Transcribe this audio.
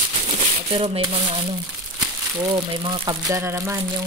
Pero may mga ano, oh, may mga kabda na naman yung